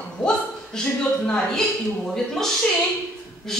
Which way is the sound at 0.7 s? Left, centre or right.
Centre.